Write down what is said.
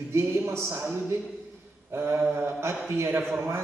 Judėjimą, sąjūdį, apie reformaciją.